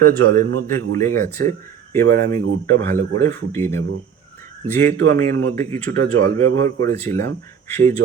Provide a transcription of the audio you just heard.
জলের মধ্যে গুলে গেছে। এবার আমি গুড়টা ভালো করে ফুটিয়ে নেব। যেহেতু আমি এর মধ্যে কিছুটা জল ব্যবহার করেছিলাম, সেই।